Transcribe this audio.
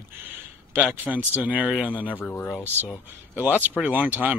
Back fenced in area and then everywhere else. So it lasts a pretty long time.